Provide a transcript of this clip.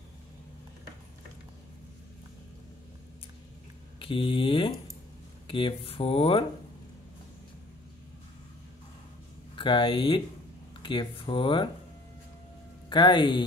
K, K for kite, K for kite.